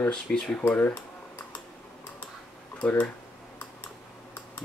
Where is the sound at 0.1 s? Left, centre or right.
Centre.